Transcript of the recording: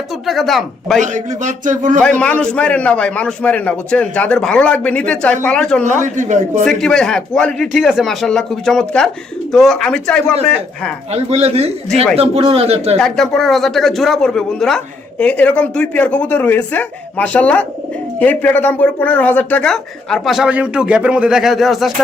এত টাকা দাম ভাই। এগুলি বাচ্চাই 15। ভাই, মানুষ মারেন না ভাই, মানুষ মারেন না, বুঝছেন? যাদের ভালো লাগবে, নিতে চাই পালার জন্য। Quality ভাই, quality। Safety ভাই, হ্যাঁ, কোয়ালিটি ঠিক আছে, মাশাআল্লাহ, খুবই চমৎকার। তো আমি চাইবো আপনি, হ্যাঁ। আমি বলে দিই। জি ভাই। একদম 15,000 টাকা। একদম 15,000 টাকা জোড়া পড়বে বন্ধুরা। এরকম দুই পেয়ার কবুতর রয়েছে মাশাল্লাহ। এই পেয়ারটার দাম পড়বে 15,000 টাকা। আর পাশাপাশি একটু গ্যাপের মধ্যে দেখা দেওয়ার চেষ্টা।